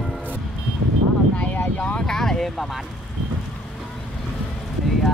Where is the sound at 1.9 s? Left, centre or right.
Centre.